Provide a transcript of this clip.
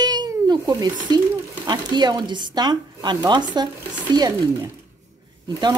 No comecinho, aqui é onde está a nossa cianinha. Então,